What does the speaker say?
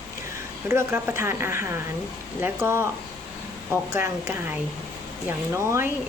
เลือกรับประทานอาหารและก็ ออกกำลังกายอย่างน้อย